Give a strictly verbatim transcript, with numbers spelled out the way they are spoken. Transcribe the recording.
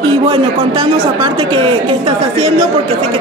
Y bueno, contanos aparte qué, qué estás haciendo, porque sé que